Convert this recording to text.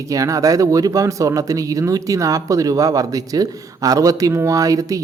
അതായത് ഒരു പവൻ സ്വർണത്തിന് 240 രൂപ വർദ്ധിച്ച് 63,000.